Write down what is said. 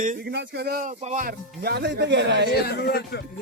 विघ्नेश कदम पवार. माझं इथं घर आहे.